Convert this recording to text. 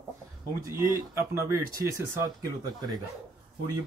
और ये अपना वेट 6 से 7 किलो तक करेगा। और ये।